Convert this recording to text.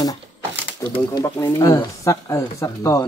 ນະ. ໄປເບິ່ງຂອງບັກນີ້ນີ້. ສັກຕໍ່.